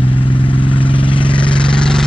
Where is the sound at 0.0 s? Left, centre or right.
Centre.